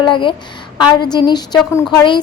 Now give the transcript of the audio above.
লাগে। আর জিনিস যখন ঘরেই